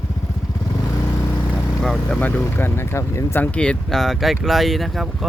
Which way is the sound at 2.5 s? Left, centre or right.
Left.